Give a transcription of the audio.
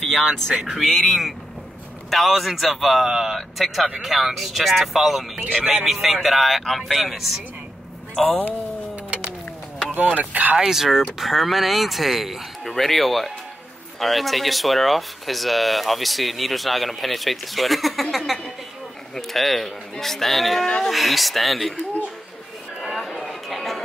Fiance creating thousands of TikTok accounts just to follow me and make me think that I'm famous. Oh, we're going to Kaiser Permanente. You ready or what? All right, take your sweater off, because obviously the needle's not going to penetrate the sweater. Okay, we standing. We standing.